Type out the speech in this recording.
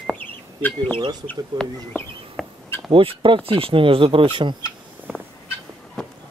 Я первый раз вот такое вижу. Очень практично, между прочим.